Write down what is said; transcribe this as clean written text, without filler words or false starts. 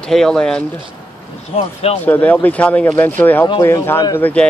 Tail end. So they'll be coming eventually, hopefully in time for the game.